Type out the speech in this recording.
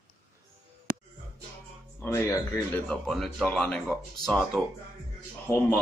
No niin, ja grillitopo. Nyt ollaan niinku saatu homma.